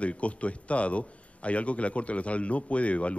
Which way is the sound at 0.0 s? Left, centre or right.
Left.